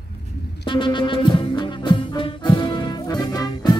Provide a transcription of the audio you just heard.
(no speech)